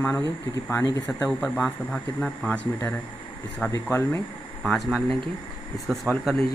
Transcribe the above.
मानोगे, क्योंकि पानी की सतह ऊपर बांस का भाग कितना 5 मीटर है, इसका आप इक्वल में 5 मान लेंगे। इसको सॉल्व कर लीजिए।